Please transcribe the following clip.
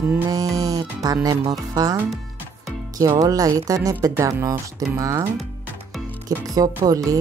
Είναι πανέμορφα και όλα ήταν πεντανόστιμα και πιο πολύ.